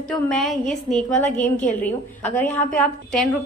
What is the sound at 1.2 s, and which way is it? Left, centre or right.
Speech, left.